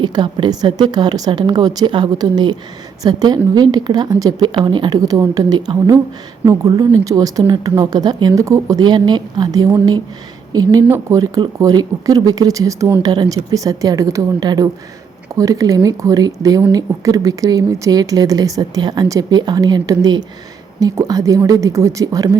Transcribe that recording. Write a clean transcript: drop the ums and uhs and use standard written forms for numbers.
ఇక అప్పుడే సత్య కారు సడన్గా వచ్చి ఆగుతుంది. సత్య, నువ్వేంటి ఇక్కడ అని చెప్పి అవని అడుగుతూ ఉంటుంది. అవును, నువ్వు గుళ్ళో నుంచి వస్తున్నట్టున్నావు కదా, ఎందుకు ఉదయాన్నే ఆ దేవుణ్ణి ఎన్నెన్నో కోరికలు కోరి ఉక్కిరి బిక్కిరి చేస్తూ ఉంటారని చెప్పి సత్య అడుగుతూ ఉంటాడు. కోరికలేమీ కోరి దేవుణ్ణి ఉక్కిరి బిక్కిరి ఏమీ చేయట్లేదులే సత్య అని చెప్పి అవని అంటుంది. నీకు ఆ దేవుడే దిగివచ్చి వరం.